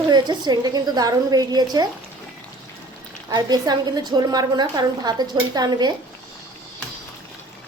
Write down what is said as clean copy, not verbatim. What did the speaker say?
হয়েছে, সেন্টটা কিন্তু দারুণ বেরিয়েছে। আর বেশি আমি কিন্তু ঝোল মারবো না, কারণ ভাতে ঝোল টানবে।